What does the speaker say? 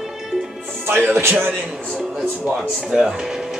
Fire the cannons and let's watch the.